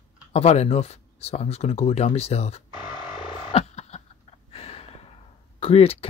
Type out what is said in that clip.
I've had enough, so I'm just going to go down myself. Great.